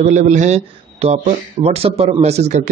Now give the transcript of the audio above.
Available हैं, तो आप व्हाट्सएप पर मैसेज करके।